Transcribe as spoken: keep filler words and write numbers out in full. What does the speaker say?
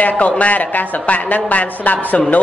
ព្រះកុមារកស្សបៈនឹងបានស្ដាប់សំណួរ។